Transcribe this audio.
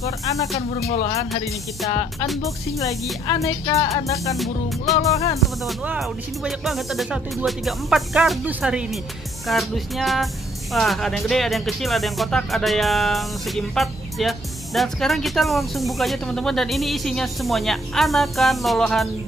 Anakan burung lolohan. Hari ini kita unboxing lagi aneka anakan burung lolohan, teman-teman. Wow, di sini banyak banget, ada 1, 2, 3, 4 kardus hari ini. Kardusnya, wah, ada yang gede, ada yang kecil, ada yang kotak, ada yang segi 4 ya. Dan sekarang kita langsung buka aja, teman-teman. Dan ini isinya semuanya anakan lolohan.